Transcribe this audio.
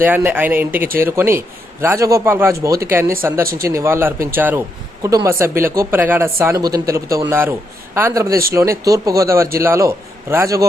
ఉదయాన్నే ఆయన ఇంటికి చేరుకొని రాజగోపాలరాజు భౌతికాన్ని సందర్శించి నివాళులర్పించారు. కుటుంబ సభ్యులకు ప్రగాఢ సానుభూతిని తెలుపుతూ ఉన్నారు. ఆంధ్రప్రదేశ్లోని తూర్పుగోదావరి జిల్లాలో.